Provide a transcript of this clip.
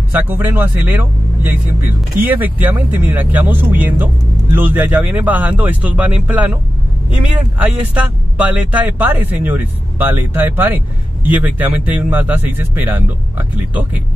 Saco freno, acelero y ahí sí empiezo. Y efectivamente, miren, aquí vamos subiendo. Los de allá vienen bajando, estos van en plano. Y miren, ahí está, paleta de pare, señores. Paleta de pare. Y efectivamente hay un Mazda 6 esperando a que le toque.